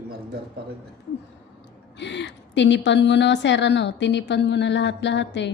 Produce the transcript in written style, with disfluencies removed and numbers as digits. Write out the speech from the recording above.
Murder pa rin eh. Tinipan mo na, sir, ano? Tinipan mo na lahat-lahat eh.